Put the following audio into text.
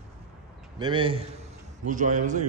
Demak, bu joyimiz.